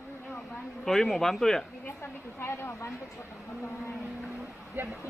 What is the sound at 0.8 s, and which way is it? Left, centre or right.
Speech, centre.